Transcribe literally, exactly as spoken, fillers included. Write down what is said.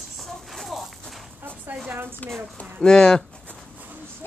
So cool. Upside down tomato plant. Yeah.